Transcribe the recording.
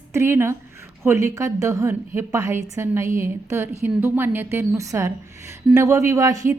स्त्रीनं होलिका दहन हे पाहायचं नाही आहे. तर हिंदू मान्यतेनुसार नवविवाहित.